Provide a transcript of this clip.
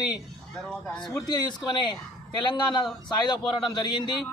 స్ఫూర్తిగా తీసుకొని తెలంగాణ సాయుధ పోరాటం జరిగింది.